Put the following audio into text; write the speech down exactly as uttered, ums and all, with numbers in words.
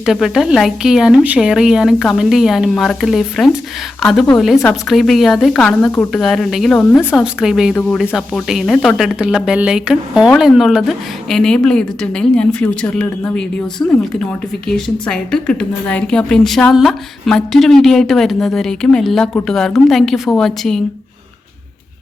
ഇഷ്ടപ്പെട്ട ലൈക്ക് ചെയ്യാനും ഷെയർ ചെയ്യാനും കമൻറ്റ് ചെയ്യാനും മറക്കല്ലേ ഫ്രണ്ട്സ്. അതുപോലെ സബ്സ്ക്രൈബ് ചെയ്യാതെ കാണുന്ന കൂട്ടുകാരുണ്ടെങ്കിൽ ഒന്ന് സബ്സ്ക്രൈബ് ചെയ്ത് കൂടി സപ്പോർട്ട് ചെയ്യണേ. തൊട്ടടുത്തുള്ള bell icon all എന്നുള്ളത് എനേബിൾ ചെയ്തിട്ടുണ്ടെങ്കിൽ ഞാൻ ഫ്യൂച്ചറിൽ ഇടുന്ന വീഡിയോസ് നിങ്ങൾക്ക് നോട്ടിഫിക്കേഷൻസ് ആയിട്ട് കിട്ടുന്നതായിരിക്കും. അപ്പോൾ ഇൻഷാല്ല മറ്റൊരു വീഡിയോ ആയിട്ട് വരുന്നത് വരേക്കും എല്ലാ കൂട്ടുകാർക്കും thank you for watching.